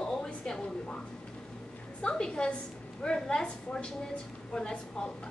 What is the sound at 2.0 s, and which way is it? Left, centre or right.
A woman's voice, centre.